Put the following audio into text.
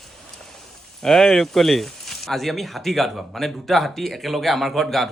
এই ৰূপকলি, আজি আমি হাতী গা ধুৱাম, মানে দুটা হাতী একেলগে আমাৰ ঘৰত গা।